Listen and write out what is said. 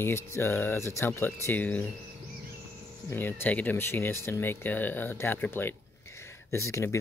Used as a template to take it to a machinist and make an adapter plate. This is going to be